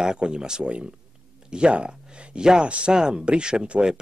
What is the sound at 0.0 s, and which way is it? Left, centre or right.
A man's voice, centre.